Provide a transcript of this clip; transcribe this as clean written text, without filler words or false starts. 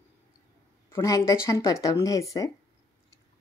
पुन्हा एकदा छान परतवून घ्यायचं आहे.